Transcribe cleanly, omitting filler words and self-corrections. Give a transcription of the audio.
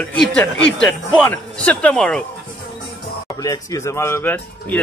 Eat it, eat it, one, shit tomorrow. Probably excuse him a little bit.